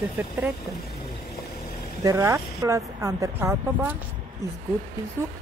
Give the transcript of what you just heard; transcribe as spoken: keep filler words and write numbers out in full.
Vertreten. Der Rastplatz an der Autobahn ist gut besucht.